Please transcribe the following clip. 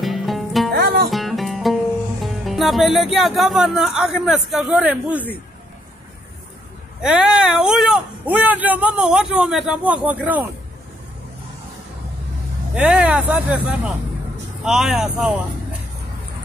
Hello. Napelekea Governor Agnes Kagure mbuzi. Huyo ndio mama watu wametambua kwa ground. Asante sana. Haya, sawa.